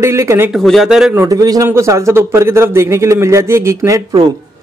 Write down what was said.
Connect हो जाता है और एक नोटिफिकेशन हमको साथ साथ ऊपर की तरफ देखने के लिए मिल जाती है गीकनेट प्रो।